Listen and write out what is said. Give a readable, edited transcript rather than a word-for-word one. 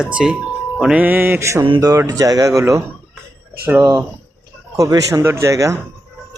যাচ্ছি। অনেক সুন্দর জায়গাগুলো, আসলে খুবই সুন্দর জায়গা।